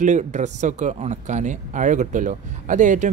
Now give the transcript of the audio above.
ഡ്രസ്സൊക്കെ ഉണക്കാൻ അഴ കിട്ടുമല്ലോ, അത് ഏറ്റവും.